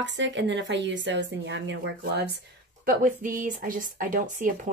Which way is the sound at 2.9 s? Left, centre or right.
Right.